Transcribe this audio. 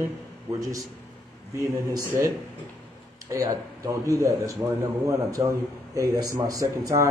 We're just being in his stead. Hey, I don't do that. That's warning number one. I'm telling you, hey, that's my second time.